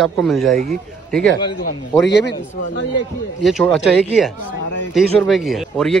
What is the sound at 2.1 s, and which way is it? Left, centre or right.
Speech, left.